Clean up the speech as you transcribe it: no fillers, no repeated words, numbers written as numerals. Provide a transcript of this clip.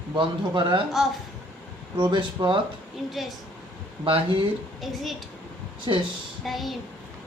বন্ধ করা। অফ। প্রবেশপথ। এন্ট্রান্স। বাহির। এক্সিট। শেষ। The end.